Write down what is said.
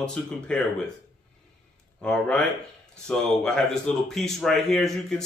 To compare with. All right, so I have this little piece right here, as you can